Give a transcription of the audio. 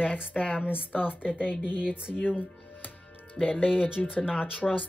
Backstabbing stuff that they did to you that led you to not trust.